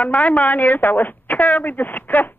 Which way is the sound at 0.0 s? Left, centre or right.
Left.